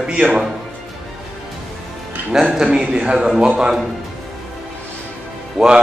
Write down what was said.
كبيرة ننتمي لهذا الوطن.